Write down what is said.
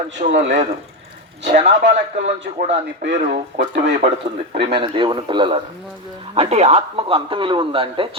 ప్రపంచంలో లేదు. జనాభా లెక్కల నుంచి కూడా నీ పేరు కొట్టివేయబడుతుంది. ప్రియమైన దేవుని పిల్లల, అంటే ఆత్మకు అంత విలువ ఉందా అంటే?